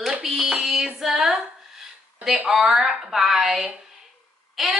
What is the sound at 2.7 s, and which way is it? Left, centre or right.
Speech, centre.